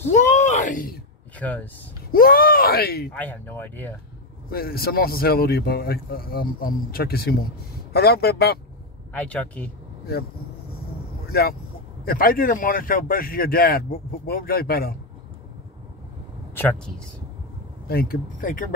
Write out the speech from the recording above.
Why? Because. Why? I have no idea. Someone wants to say hello to you, but Chucky Seymour. Hello, Baba. Hi, Chucky. Yeah. Now, if I did a morning show versus your dad, what would you like better? Chucky's. Thank you. Thank you.